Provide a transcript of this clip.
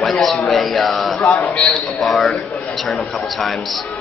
Went to a bar, tournament a couple times.